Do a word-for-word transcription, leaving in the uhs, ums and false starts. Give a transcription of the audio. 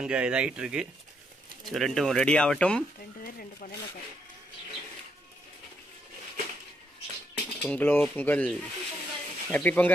அங்கே இதாகிட்டு இருக்கு. ஸோ ரெண்டும் ரெடி ஆகட்டும். ரெண்டு பேர் ரெண்டு படையில. பொங்கலோ பொங்கல், ஹாப்பி பொங்கல்.